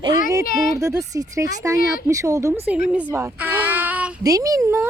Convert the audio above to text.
Evet, burada da streçten yapmış olduğumuz evimiz var. Demin ne